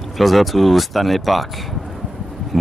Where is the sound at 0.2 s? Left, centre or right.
Centre.